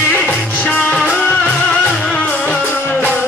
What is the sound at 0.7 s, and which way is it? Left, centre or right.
Music, left.